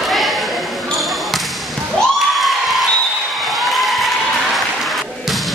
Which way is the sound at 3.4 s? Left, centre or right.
Centre.